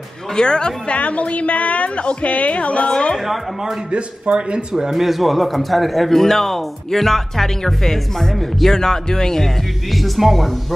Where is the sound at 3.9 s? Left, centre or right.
Right.